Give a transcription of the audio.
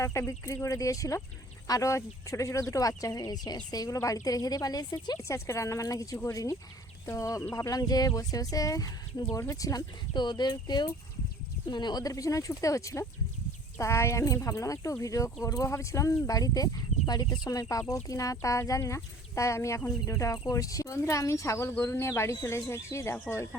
একটা বিক্রি করে দিয়েছিল, আরও ছোটো ছোটো দুটো বাচ্চা হয়েছে, সেইগুলো বাড়িতে রেখে দিয়ে পালিয়ে এসেছি। আজকে রান্নাবান্না কিছু করিনি, তো ভাবলাম যে বসে বসে বোর হচ্ছিলাম, তো ওদেরকেও মানে ওদের পিছনে ছুটতে হচ্ছিলো, তাই আমি ভাবলাম একটু ভিডিও করবো ভাবছিলাম। বাড়িতে বাড়িতে সময় পাবো কি না তা জানি না, তাই আমি এখন ভিডিওটা করছি। বন্ধুরা, আমি ছাগল গরু নিয়ে বাড়ি চলে এসেছি। দেখো এখানে।